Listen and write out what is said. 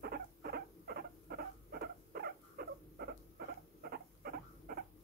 (no speech)